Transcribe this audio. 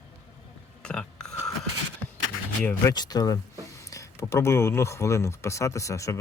Так, є, вичитали. Попробую одну хвилину вписатися, щоб.